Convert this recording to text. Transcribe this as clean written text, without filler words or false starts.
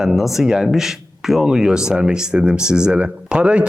Nasıl gelmiş? Bir onu göstermek istedim sizlere. Para.